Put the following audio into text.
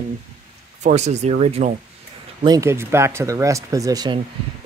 Forces the original linkage back to the rest position.